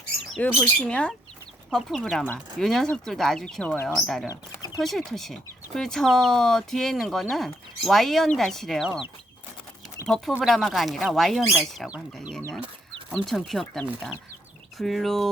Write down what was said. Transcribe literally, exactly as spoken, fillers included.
여기 보시면 버프 브라마 요 녀석들도 아주 귀여워요. 나름 토실토실. 그리고 저 뒤에 있는 거는 와이언닷이래요. 버프 브라마가 아니라 와이언닷이라고 합니다. 얘는 엄청 귀엽답니다. Blue.